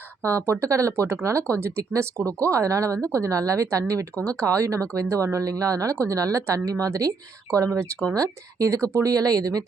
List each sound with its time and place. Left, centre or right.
0.3 s speech: right
8.1 s speech: right
9.1 s speech: right